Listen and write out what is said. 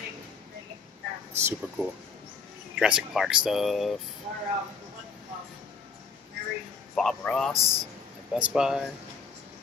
Super cool. Jurassic Park stuff. Bob Ross at Best Buy.